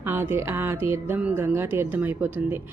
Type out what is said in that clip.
ఆ తీర్థం గంగా తీర్థం అయిపోతుంది.